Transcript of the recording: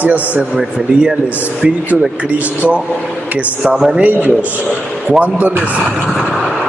Se refería al Espíritu de Cristo que estaba en ellos. Cuando les